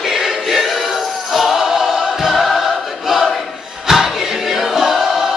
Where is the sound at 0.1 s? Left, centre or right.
Centre.